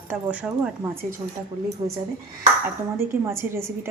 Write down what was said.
বসাবো আর মাছের ঝোলটা করলেই হয়ে যাবে। আর তোমাদেরকে মাছের রেসিপিটা।